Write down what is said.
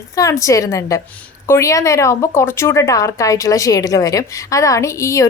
കാണിച്ചു തരുന്നുണ്ട്. കൊഴിയാൻ നേരമാകുമ്പോൾ കുറച്ചുകൂടെ ഡാർക്കായിട്ടുള്ള ഷെയ്ഡിൽ വരും. അതാണ് ഈ ഒരു.